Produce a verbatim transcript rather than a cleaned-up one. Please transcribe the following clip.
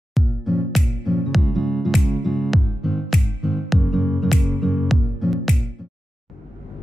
(no speech)